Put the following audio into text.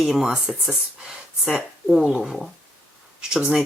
Маси, це олово. Щоб знайти